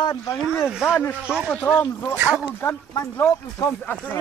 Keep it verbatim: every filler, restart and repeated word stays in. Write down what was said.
Vanille, Sahne, Schokotraum, so arrogant, man glaubt es kaum.